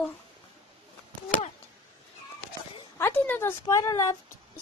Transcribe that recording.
What? I think that the spider left.